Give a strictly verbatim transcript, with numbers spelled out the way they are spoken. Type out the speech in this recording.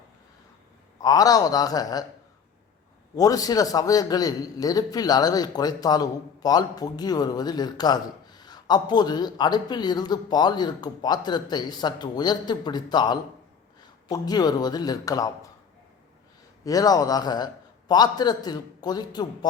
ஆறாவதாக, ஒரு சில சமயங்களில் நெருப்பின் அளவை குறைத்தாலும் பால் பொங்கி வருவது நிற்காது. அப்போது அடுப்பில் இருந்து பால் இருக்கும் பாத்திரத்தை சற்று உயர்த்தி பிடித்தால் பொங்கி வருவது நிற்கலாம். ஏழாவதாக, பாத்திரத்தில் கொதிக்கும்.